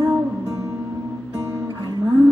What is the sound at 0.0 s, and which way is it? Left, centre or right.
Music, right.